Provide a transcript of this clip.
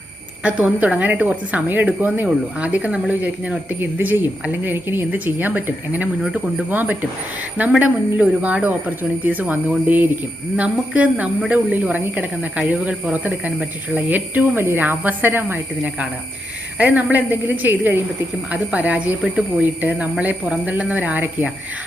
അത് തോന്നി തുടങ്ങാനായിട്ട് കുറച്ച് സമയം എടുക്കുമെന്നേ ഉള്ളൂ. ആദ്യമൊക്കെ നമ്മൾ വിചാരിക്കും ഞാൻ ഒറ്റയ്ക്ക് എന്ത് ചെയ്യും, അല്ലെങ്കിൽ എനിക്കിനി എന്ത് ചെയ്യാൻ പറ്റും, എങ്ങനെ മുന്നോട്ട് കൊണ്ടുപോകാൻ പറ്റും. നമ്മുടെ മുന്നിൽ ഒരുപാട് ഓപ്പർച്യൂണിറ്റീസ് വന്നുകൊണ്ടേയിരിക്കും. നമുക്ക് നമ്മുടെ ഉള്ളിൽ ഉറങ്ങിക്കിടക്കുന്ന കഴിവുകൾ പുറത്തെടുക്കാൻ പറ്റിയിട്ടുള്ള ഏറ്റവും വലിയൊരു അവസരമായിട്ട് ഇതിനെ കാണുക. അതായത് നമ്മൾ എന്തെങ്കിലും ചെയ്തു കഴിയുമ്പോഴത്തേക്കും അത് പരാജയപ്പെട്ടു പോയിട്ട് നമ്മളെ പുറന്തള്ളുന്നവരാരൊക്കെയാണ്?